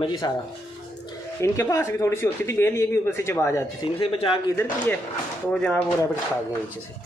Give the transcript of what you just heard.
जी सारा। इनके पास भी थोड़ी सी होती थी बेल, ये भी ऊपर से चबा जाती थी, इनसे बचा के इधर की है तो वो जनाब वो रैबिट खा गए नीचे से।